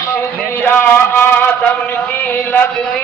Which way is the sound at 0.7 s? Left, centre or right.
Left.